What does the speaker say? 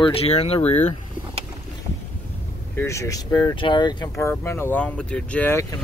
Storage here in the rear. Here's your spare tire compartment along with your jack and